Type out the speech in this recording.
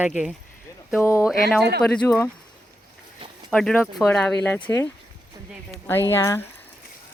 લાગે તો એના ઉપર જુઓ, અઢળક ફળ આવેલા છે અહીંયા.